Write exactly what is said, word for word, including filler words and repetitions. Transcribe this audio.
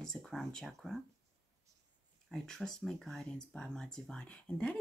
Is the crown chakra. I trust my guidance by my divine. And that